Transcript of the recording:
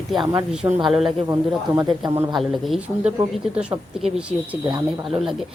আমার ভীষণ ভালো লাগে বন্ধুরা, তোমাদের কেমন ভালো লাগে? এই সুন্দর প্রকৃতি তো সবথেকে বেশি হচ্ছে গ্রামে ভালো লাগে।